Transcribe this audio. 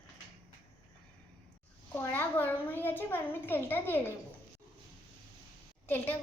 কড়া গরম হয়ে গেছে, এবার আমি তেলটা দিয়ে দেবো। তেলটা।